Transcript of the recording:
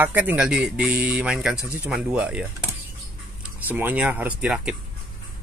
Paket tinggal dimainkan saja, cuma dua ya. Semuanya harus dirakit.